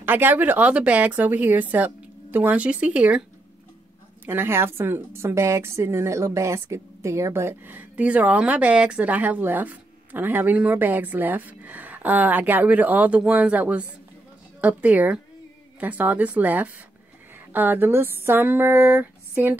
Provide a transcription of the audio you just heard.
I got rid of all the bags over here except the ones you see here. And I have some bags sitting in that little basket there. But these are all my bags that I have left. I don't have any more bags left. I got rid of all the ones that was up there. That's all that's left. The little summer